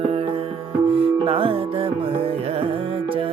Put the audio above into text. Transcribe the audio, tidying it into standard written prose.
नादमय.